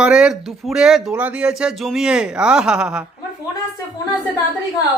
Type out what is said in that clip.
দুপুরে দোলা দিয়েছে জমিয়ে, আহা হা হা। আমার ফোন আসছে, ফোন আসছে, তাড়াতাড়ি খাও।